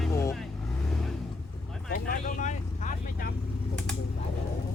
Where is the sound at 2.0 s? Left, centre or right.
Left.